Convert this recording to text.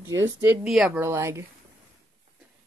Just did the other leg.